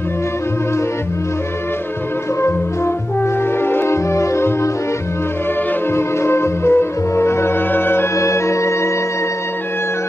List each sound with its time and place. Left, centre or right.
3.6 s music: left
5.9 s music: left
8.2 s organ: left